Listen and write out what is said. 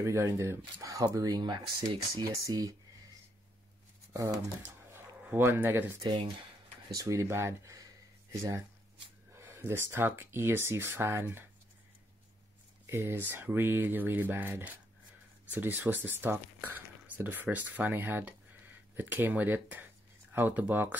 Regarding the Hobbywing Max 6 ESC, one negative thing that's really bad is that the stock ESC fan is really, really bad. So this was the stock, so the first fan I had that came with it out the box.